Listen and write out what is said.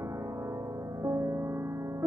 (no speech)